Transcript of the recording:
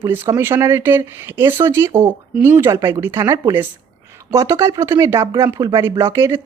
Police কমিশনারেটের SOG ও new Jalpaiguri থানার police. গতকাল প্রথমে ডাবগ্রাম ফুলবাড়ি ব্লকের